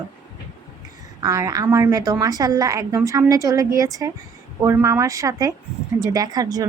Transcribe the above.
আর আমার মেয়ে তো মাশাল্লাহ একদম সামনে চলে গিয়েছে ওর মামার সাথে যে দেখার জন্য।